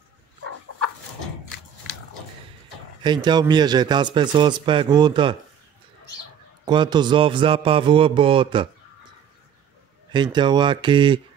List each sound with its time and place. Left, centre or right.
0.4 s a sound: right
3.0 s a man's voice: centre
6.6 s a man's voice: centre
10.1 s a man's voice: centre